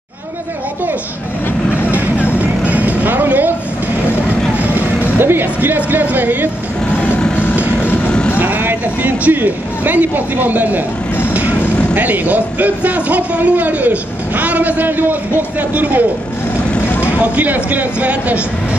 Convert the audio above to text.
3006-os? 38? De mi ez? 997? Áj, de fincsi! Mennyi paszi van benne? Elég az. 560 lóerős! 3008 Boxer Turbo! A 997-es.